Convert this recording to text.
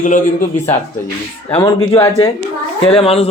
এগুলো কিন্তু বিষাক্ত জিনিস। এমন কিছু আছে খেলে মানুষ।